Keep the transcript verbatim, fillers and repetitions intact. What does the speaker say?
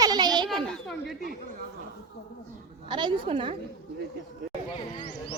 అరే తీసుకున్నా.